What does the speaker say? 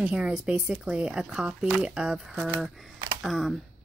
Here is basically a copy of her.